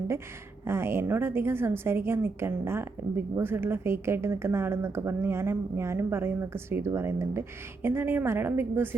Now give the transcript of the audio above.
എന്നോടധികം സംസാരിക്കാൻ നിൽക്കണ്ട, big boss വീട്ടിലെ ഫേക്കായിട്ട് നിൽക്കുന്ന ആളെന്നൊക്കെ പറഞ്ഞ് ഞാനും പറയുന്നൊക്കെ ശ്രീതു പറയുന്നുണ്ട്. എന്താണെങ്കിലും മലയാളം ബിഗ് ബോസ്.